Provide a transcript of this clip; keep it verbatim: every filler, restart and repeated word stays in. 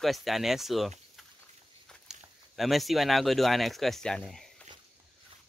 Question here, so let me see when I go do our next question here.